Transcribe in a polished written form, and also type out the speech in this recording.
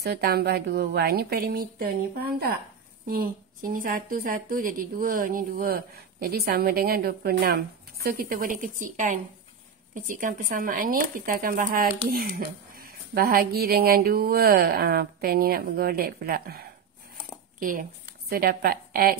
So tambah 2Y. Ni perimeter ni, faham tak? Ni, sini 1, 1 jadi 2. Ni 2. Jadi sama dengan 26. So kita boleh kecilkan. Kecilkan persamaan ni, kita akan bahagi. Bahagi dengan 2. Ha, pen ni nak bergolek pula. Okey. So dapat X.